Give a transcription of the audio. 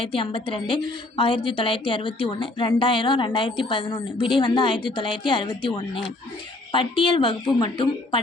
1952, 1961, 2000, 2011. விடை வந்து 1961. பட்டியல் வகுப்பு மற்றும்.